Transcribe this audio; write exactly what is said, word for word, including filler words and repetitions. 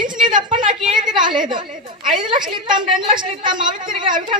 పింఛనీ తప్ప నాకు ఏది రాలేదు. ఐదు లక్షలు ఇస్తాం, రెండు లక్షలు ఇస్తాం, అవి తిరిగి అవి.